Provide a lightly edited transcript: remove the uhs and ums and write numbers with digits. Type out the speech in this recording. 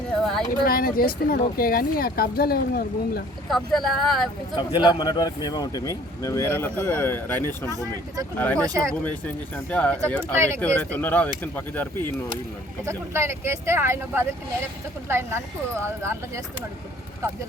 ఇప్పుడు ఆయన చేసుకున్నాడు ఓకే, కానీ ఆ కబ్జాలు ఎవరున్నారు భూమిలో? కబ్జాల. కబ్జాలో మొన్నటి వరకు మేమే ఉంటుంది. మేము వేరేలకు రైనేసిన భూమి, ఆ రైనేసిన భూమి వేసి ఏం చేసిన అంటే ఆ వ్యక్తి ఎవరైతే ఉన్నారో ఆ వ్యక్తిని పక్క జరిపి ఈయన కబ్జా. పిచ్చకుంట్ల ఆయన కేస్తే ఆయన బదులుకి నేనే పిచ్చకుంట్ల ఆయన నన్ను దాంట్లో చేస్తున్నాడు ఇప్పుడు కబ్జాలు.